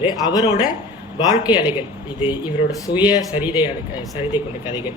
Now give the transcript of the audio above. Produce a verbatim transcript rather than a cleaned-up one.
அவரோட வாழ்க்கை அலைகள் இது. இவரோட சுய சரிதையான க- சரிதை கொண்ட கதைகள்.